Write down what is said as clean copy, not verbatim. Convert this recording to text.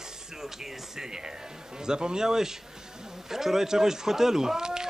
Sukinsynie. Zapomniałeś wczoraj czegoś w hotelu.